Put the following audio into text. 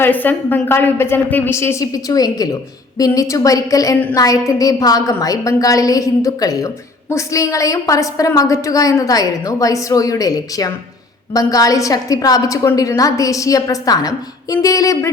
Curzon Bengal വിഭജനത്തെ വിശേഷിപ്പിച്ചു എങ്കിലും ഭിന്നിച്ചു ഭരിക്കൽ എന്ന നയത്തിന്റെ ഭാഗമായി ബംഗാളിലെ ഹിന്ദുക്കളെയും മുസ്ലിങ്ങളെയും പരസ്പരം അകറ്റുക എന്നതായിരുന്നു വൈസ്രോയിയുടെ ലക്ഷ്യം. ബംഗാളിൽ ശക്തി പ്രാപിച്ചുകൊണ്ടിരുന്ന ദേശീയ പ്രസ്ഥാനം ഇന്ത്യയിലെ